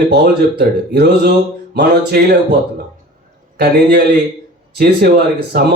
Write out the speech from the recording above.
పౌలు చెప్తాడు. ఈరోజు మనం చేయలేకపోతున్నాం, కానీ ఏం చేయాలి? చేసేవారికి.